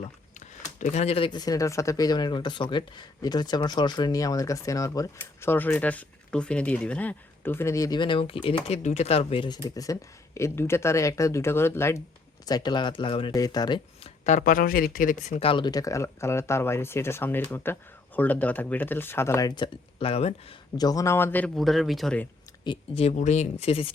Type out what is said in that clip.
তো এখানে যেটা দেখতেছেন, এটার সাথে পেয়ে যাবেন এরকম একটা সকেট, যেটা হচ্ছে আপনার সরাসরি নিয়ে আমাদের কাছ থেকে নেওয়ার পরে সরাসরি এটা টু পিনে দিয়ে দিবেন। হ্যাঁ, টু পিনে দিয়ে দিবেন এবং কি এদিক থেকে দুইটা তার বের হয়েছে দেখতেছেন, এই দুইটা তারে একটা দুইটা করে লাইট চারটা লাগাবেন এই তারে। তার পাশাপাশি এদিক থেকে দেখতেছেন কালো দুইটা কালারের তার বাইরে হচ্ছে, এটা সামনে এরকম একটা হোল্ডার দেওয়া থাকবে, এটাতে সাদা লাইট লাগাবেন। যখন আমাদের বুডারের ভিতরে যে বুডিং।